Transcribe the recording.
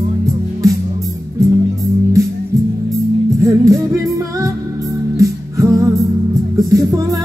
And maybe my heart could skip.